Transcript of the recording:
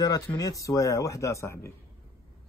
راه 8 السوايع وحده صاحبي.